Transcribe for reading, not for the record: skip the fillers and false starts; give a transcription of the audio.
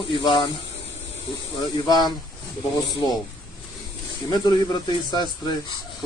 Іван Богослов. І ми, дорогі брати і сестри,